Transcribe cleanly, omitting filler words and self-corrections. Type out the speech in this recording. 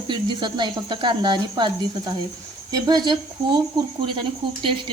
पीठ दिसत नाही, फक्त कांदा आणि पात दिसत आहे. हे भजे खूप कुरकुरीत आणि खूप टेस्टी.